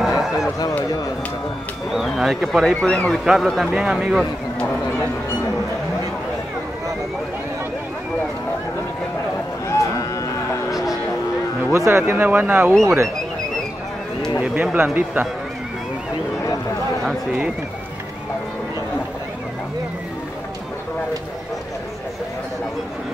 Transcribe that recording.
Estoy los sábados yo en Santa Rosa. Bueno, es que por ahí pueden ubicarlo también, amigos. Me gusta que tiene buena ubre y es bien blandita. Ah, sí.